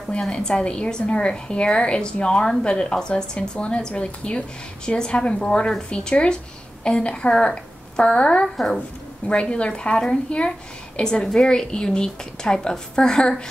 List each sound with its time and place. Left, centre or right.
0.3 s a woman's voice: centre